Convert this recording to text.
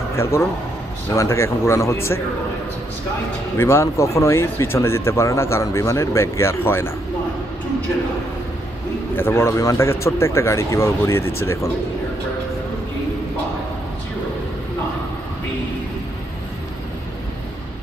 খেয়াল করুন, বিমানটাকে এখন ঘোরানো হচ্ছে। বিমান কখনোই পিছনে যেতে পারে না, কারণ বিমানের ব্যাক গিয়ার হয় না। এত বড় বিমানটাকে ছোট্ট একটা গাড়ি কিভাবে ঘুরিয়ে দিচ্ছে দেখুন।